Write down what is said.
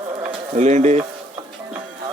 మళ్ళీ ఏంటి?